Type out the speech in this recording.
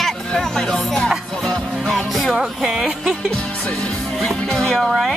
For myself. You okay? You be alright?